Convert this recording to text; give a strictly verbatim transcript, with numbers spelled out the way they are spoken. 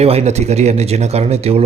કાર્યવાહી નથી કરી અને જેના કારણે તેઓ.